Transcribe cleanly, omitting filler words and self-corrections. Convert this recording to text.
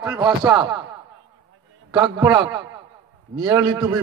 Bhasha, Kokborok, nearly to be